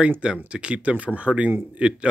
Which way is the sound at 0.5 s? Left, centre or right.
Right.